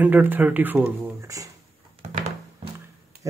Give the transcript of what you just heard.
134 volts.